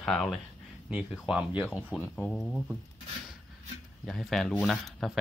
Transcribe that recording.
เท้าเลย นี่คือความเยอะของฝุ่น โอ้ อย่าให้แฟนรู้นะถ้าแฟ